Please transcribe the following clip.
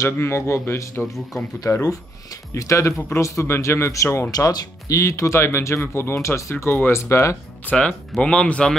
Żeby mogło być do dwóch komputerów. I wtedy po prostu będziemy przełączać i tutaj będziemy podłączać tylko USB-C, bo mam zamiar.